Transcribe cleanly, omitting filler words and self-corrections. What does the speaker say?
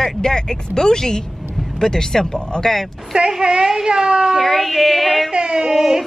They're bougie, but they're simple, okay? Say hey, y'all. Period.